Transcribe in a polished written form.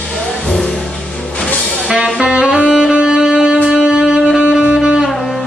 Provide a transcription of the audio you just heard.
(no speech)